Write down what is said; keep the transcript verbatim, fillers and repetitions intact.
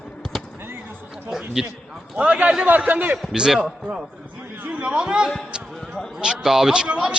Git. Daha geldim, arkandayım. Bizim. Çıktı abi, çıktı.